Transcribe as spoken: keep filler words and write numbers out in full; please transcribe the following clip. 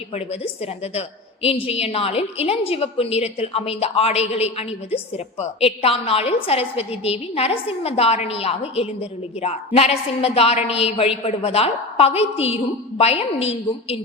வழிபடுவது சிறந்தது. இன்றைய நாளில் இளஞ்சிவப்பு நிறத்தில் அமைந்த ஆடைகளை அணிவது சிறப்பு. எட்டாம் நாளில் சரஸ்வதி தேவி நரசிம்ம தாரணியாக எழுந்தருளுகிறார். நரசிம்ம தாரணியை வழிபடுவதால் பகை தீரும், பயம் நீங்கும்.